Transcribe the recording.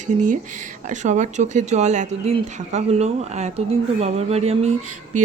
নিয়ে। আর সবার চোখে জল, এতদিন থাকা হলো, এতদিন তো বাবার বাড়ি আমি।